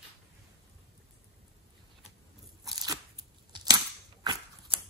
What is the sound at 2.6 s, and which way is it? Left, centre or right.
Crunch, centre.